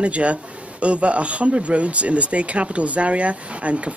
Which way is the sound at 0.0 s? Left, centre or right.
Right.